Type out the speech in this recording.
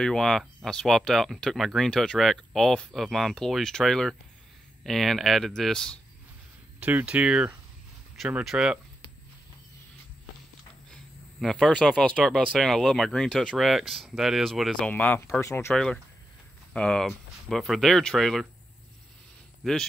You why I swapped out and took my Greentouch rack off of my employee's trailer and added this two-tier trimmer trap. Now first off, I'll start by saying I love my Greentouch racks. That is what is on my personal trailer. But for their trailer, this